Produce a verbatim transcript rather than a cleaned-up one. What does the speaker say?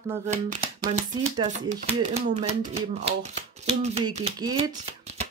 Partnerin. Man sieht, dass ihr hier im Moment eben auch Umwege geht.